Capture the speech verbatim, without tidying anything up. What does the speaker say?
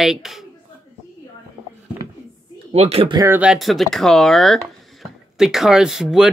Like, we'll compare that to the car. The car's wood.